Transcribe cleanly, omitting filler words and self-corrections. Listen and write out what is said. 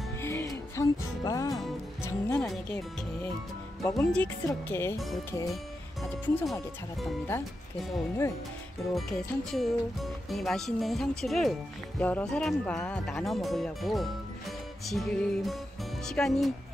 상추가 장난 아니게 이렇게 먹음직스럽게 이렇게 아주 풍성하게 자랐답니다. 그래서 오늘 이렇게 상추, 이 맛있는 상추를 여러 사람과 나눠 먹으려고 지금 시간이